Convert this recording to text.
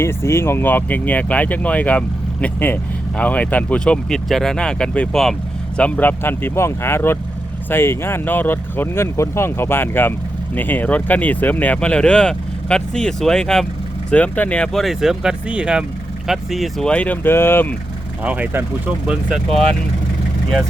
สีงอกๆแงกๆหลายจักหน่อยครับนี่เอาให้ท่านผู้ชมพิจารณากันไปพร้อมสำหรับท่านที่มองหารถใส่งานนอรถขนเงินขนทองเข้าบ้านครับนี่รถคันนี้เสริมแหนบมาแล้วเด้อคัดซี่สวยครับ เสริมแต่แหนบบ่ได้เสริมคัดซี่ครับคัดซี่สวยเดิมๆเอาให้ท่านผู้ชมเบิ่งซะก่อนเกียร์